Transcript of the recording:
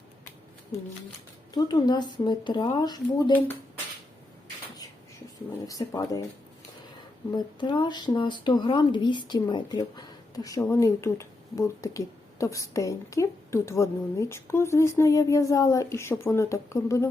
Тут у нас метраж буде. Щось у мене все падає. Метраж на 100 грам 200 метрів. Так що вони тут будуть такі товстенькі. Тут в одну ничку, звісно, я в'язала, і щоб воно так комбінувалося.